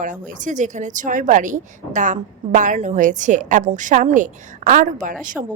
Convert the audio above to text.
করা হয়েছে, যেখানে 6 বারই দাম বাড়ানো হয়েছে এবং সামনে আরও বাড়ার সম্ভাবনা।